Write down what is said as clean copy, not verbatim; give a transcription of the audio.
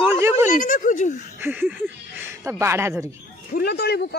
School ଯିବୁନି? ଦେଖୁଛୁ। ତ ବାଢ଼ା ଧରିକି। ଫୁଲ ତୋଳିବୁ।